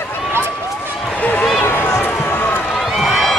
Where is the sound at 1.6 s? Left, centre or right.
Left.